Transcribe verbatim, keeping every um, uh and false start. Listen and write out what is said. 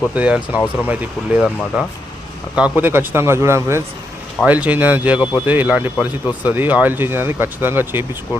కొత్త చేయాల్సిన అవసరం అయితే ఇప్పుడు లేదనమాట. కాకపోతే ఖచ్చితంగా చూడండి friends, oil change అనేది చేయకపోతే ఇలాంటి పరిస్థితి వస్తుంది. ఆయిల్ చేంజ్ అనేది ఖచ్చితంగా చేయించుకోండి.